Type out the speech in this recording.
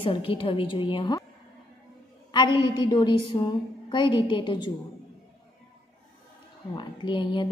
સરખી થવી જોઈએ. હા, આડી લીટી દોરીશું કઈ રીતે? તો જુઓ, હું આટલી અહીંયા.